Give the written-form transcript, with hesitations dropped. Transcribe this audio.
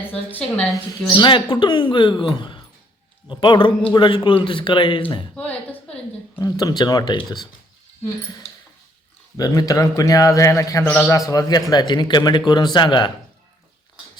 शेंगदाण्याची चिक्की. नाही, कुठून पावडर गुडाची कुळून तशी करायची नाही. होय, तसं करायचं. चमच्यानं वाटायचं तसं. बरं मित्रांनो, कुणी आज आहे ना खेंदडाचा आस्वाद घेतला त्यांनी कमेंट करून सांगा.